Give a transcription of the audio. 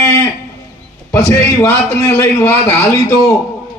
પછી એ વાતને લઈને વાત હાલી તો.